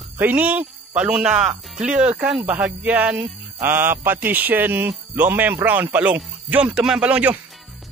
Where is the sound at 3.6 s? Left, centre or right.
Right.